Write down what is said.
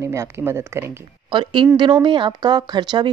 में आपकी मदद करेंगी। और इन दिनों में आपका खर्चा भी